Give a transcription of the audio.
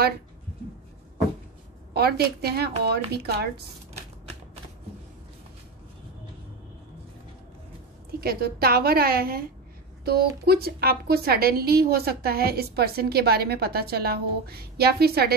और देखते हैं और भी कार्ड्स। ठीक है, तो टावर आया है, तो कुछ आपको सडनली हो सकता है इस पर्सन के बारे में पता चला हो, या फिर